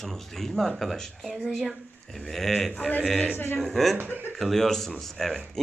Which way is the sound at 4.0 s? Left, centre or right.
Right.